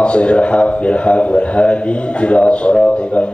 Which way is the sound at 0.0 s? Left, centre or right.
Left.